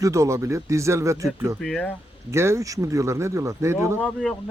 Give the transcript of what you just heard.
De olabilir. Dizel ve tüplü. Ne tüpü ya? G3 mü diyorlar? Ne diyorlar? Ne diyorlar? Yok abi yok.